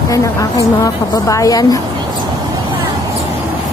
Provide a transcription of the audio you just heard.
Yan ang aking mga kababayan.